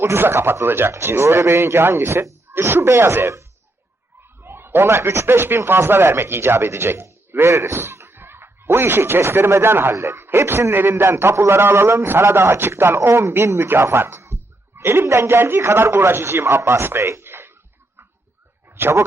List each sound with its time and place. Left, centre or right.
0.0 s a man's voice: right
4.4 s a man's voice: right
18.8 s speech: right